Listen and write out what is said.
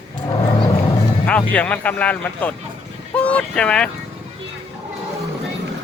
เอาเสียงมันคำรามหรือมันตด พูดใช่ไหม